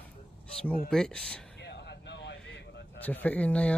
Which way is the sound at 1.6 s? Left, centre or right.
Left.